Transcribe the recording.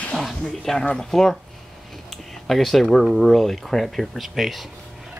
Let me get down here on the floor. Like I said, we're really cramped here for space.